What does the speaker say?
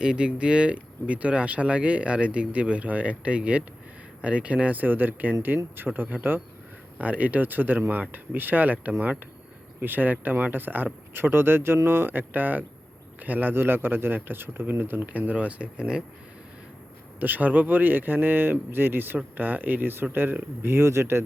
এই দিক দিয়ে ভিতরে আসা লাগে আর এদিক দিয়ে বের হয়, একটাই গেট। আর এখানে আছে ওদের ক্যান্টিন ছোটোখাটো। আর এটা হচ্ছে ওদের মাঠ, বিশাল একটা মাঠ, বিশাল একটা মাঠ আছে। আর ছোটদের জন্য একটা খেলাধুলা করার জন্য একটা ছোট বিনোদন কেন্দ্র আছে এখানে। তো সর্বোপরি এখানে যে রিসোর্টটা, এই রিসোর্টের ভিউ যেটা।